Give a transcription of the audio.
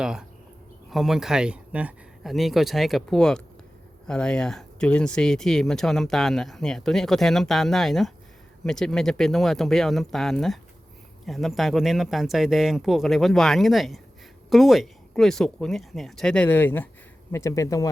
ฮอร์โมนไข่นะอันนี้ก็ใช้กับพวก อะไรอะจุลินทรีย์ที่มันชอบน้ำตาลอ่ะเนี่ยตัวนี้ก็แทนน้ำตาลได้นะ ไม่จำเป็นต้องว่าต้องไปเอาน้ำตาลนะ น้ำตาลก็เน้นน้ำตาลทรายแดงพวกอะไรหวานๆก็ได้ กล้วยสุกพวกนี้เนี่ยใช้ได้เลยนะไม่จำเป็นต้องว่า